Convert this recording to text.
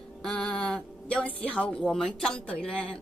有陣時候我們針對咧。